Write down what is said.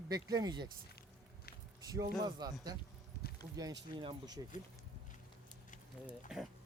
Beklemeyeceksin. Bir şey olmaz zaten. Bu gençliğiyle bu şekil.